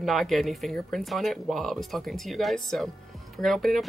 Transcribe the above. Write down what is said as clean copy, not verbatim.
Not get any fingerprints on it while I was talking to you guys. So we're gonna open it up.